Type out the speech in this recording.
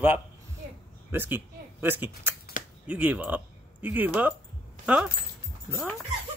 Up. Whiskey. Whiskey. You gave up. You gave up? Huh? No?